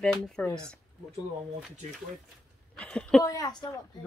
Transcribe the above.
Bin for us. What other one wanted 2 quid. Oh yeah, I still want.